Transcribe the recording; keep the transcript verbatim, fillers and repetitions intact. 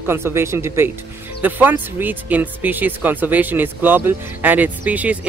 Conservation debate. The fund's reach in species conservation is global and its species.